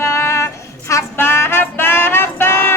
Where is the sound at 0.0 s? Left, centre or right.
Left.